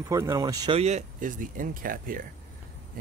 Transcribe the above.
Important that I want to show you is the end cap here.